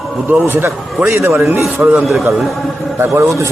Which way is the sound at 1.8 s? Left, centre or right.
Right.